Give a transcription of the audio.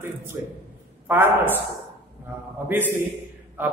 हुए फार्मर्स को ऑब्वियसली।